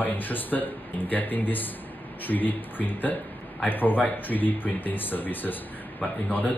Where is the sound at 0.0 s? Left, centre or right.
Left.